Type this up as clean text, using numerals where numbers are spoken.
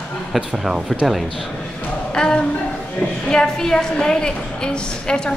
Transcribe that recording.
Het verhaal, vertel eens. Ja, 4 jaar geleden heeft er een